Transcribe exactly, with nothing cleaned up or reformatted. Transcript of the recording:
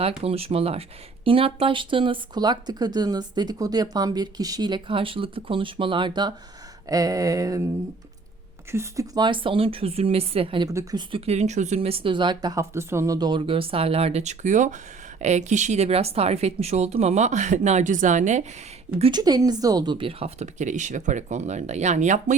Konuşmalar, inatlaştığınız, kulak tıkadığınız, dedikodu yapan bir kişiyle karşılıklı konuşmalarda e, küslük varsa onun çözülmesi, hani burada küslüklerin çözülmesi de özellikle hafta sonuna doğru görsellerde çıkıyor. E, kişiyi de biraz tarif etmiş oldum ama nacizane gücün elinizde olduğu bir hafta bir kere iş ve para konularında. Yani yapmayı